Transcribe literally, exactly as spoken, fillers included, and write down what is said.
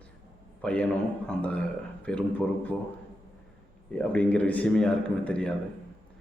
பயனோ அந்த பெரும் பொறுப்போ அப்படிங்கிற விஷயமே யாருக்குமே தெரியாது.